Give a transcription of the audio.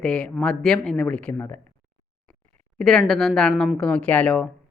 മദ്യം എന്ന് വിളിക്കുന്നത്. ഇത് രണ്ടും എന്താണെന്ന് നമുക്ക് നോക്കിയാലോ.